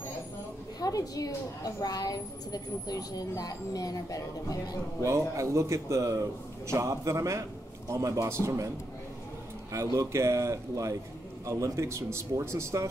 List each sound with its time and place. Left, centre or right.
0.7 s a woman's voice: left
5.0 s speech: right